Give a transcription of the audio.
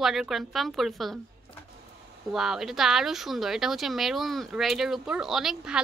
Order confirm করে ফেলুন। Wow, এটা তো আরো সুন্দর। এটা হচ্ছে মেরুন রেডের উপর, অনেক ভালো।